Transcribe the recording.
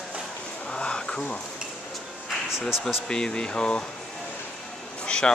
Ah, cool. So this must be the whole shower.